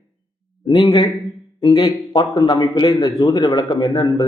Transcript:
நீங்கள் இங்கே பார்க்கின்ற அமைப்பிலே இந்த ஜோதிட விளக்கம் என்ன என்பதை.